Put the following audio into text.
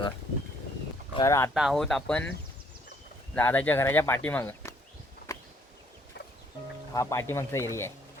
तर आता आहोत आपण दादाच्या घराच्या पाठीमागं. हा पाठीमागचा एरिया आहे.